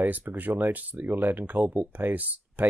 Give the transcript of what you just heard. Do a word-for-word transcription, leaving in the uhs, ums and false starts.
Because you'll notice that your lead and cobalt paste,